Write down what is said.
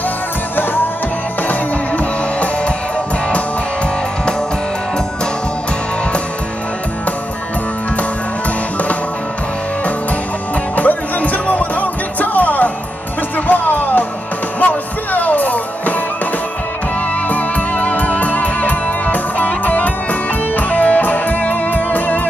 Ladies and gentlemen, on guitar, Mr. Bob Marcel.